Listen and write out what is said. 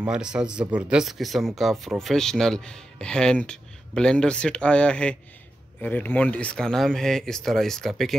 हमारे साथ ज़बरदस्त किस्म का professional hand blender set आया है, रेडमोंड इसका नाम है। इस तरह इसका पैकिंग।